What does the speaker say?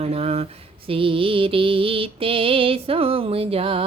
C રીતે સમજાવું?